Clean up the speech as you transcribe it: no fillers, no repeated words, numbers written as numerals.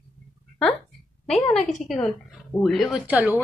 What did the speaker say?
हाँ नहीं जाना किसी के घर? बोले वो चलो।